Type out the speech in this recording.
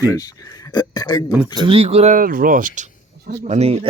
মানে চুরি করার রস্ট, মানে।